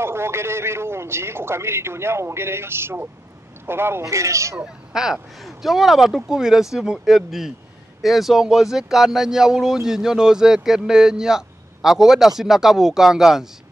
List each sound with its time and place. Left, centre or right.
0.0 s a man's voice: right
4.1 s speech: right
4.6 s speech: centre